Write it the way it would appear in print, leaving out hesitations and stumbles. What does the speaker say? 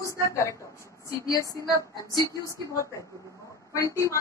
The correct option. CBSE में MCQs की बहुत महत्वपूर्ण हो। 21।